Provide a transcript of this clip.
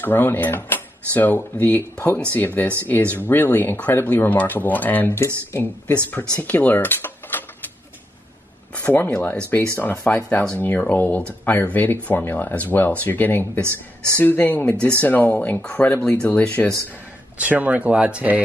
Grown in. So the potency of this is really incredibly remarkable, and this particular formula is based on a 5,000-year-old Ayurvedic formula as well. So you're getting this soothing, medicinal, incredibly delicious turmeric latte.